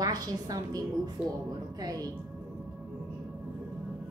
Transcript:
Watching something move forward, okay?